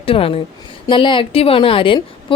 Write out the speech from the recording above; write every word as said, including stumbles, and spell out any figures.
ആണ്. നല്ല ആക്റ്റീവാണ് ആര്യൻ.